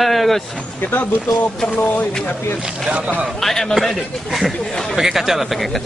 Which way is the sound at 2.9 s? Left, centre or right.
Right.